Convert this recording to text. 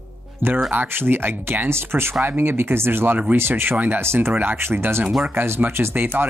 They're actually against prescribing it because there's a lot of research showing that Synthroid actually doesn't work as much as they thought.